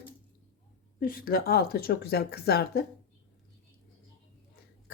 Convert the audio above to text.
Üstle altı çok güzel kızardı.